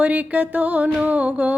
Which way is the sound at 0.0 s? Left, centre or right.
Right.